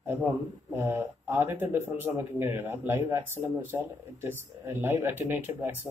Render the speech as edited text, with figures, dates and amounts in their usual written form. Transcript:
അപ്പം ആദ്യത്തെ ഡിഫറൻസ് നമുക്കിങ്ങനെ എഴുതാം. ലൈവ് വാക്സിൻ എന്ന് വെച്ചാൽ it is live attenuated vaccine.